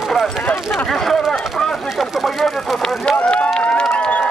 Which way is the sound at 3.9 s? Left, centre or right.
Left.